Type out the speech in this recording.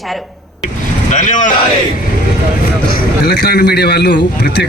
ధన్యవాదాలు. Electronic media వాళ్ళు ప్రత్యేక.